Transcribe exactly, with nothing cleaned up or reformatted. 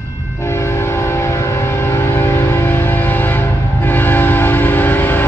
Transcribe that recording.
(no speech)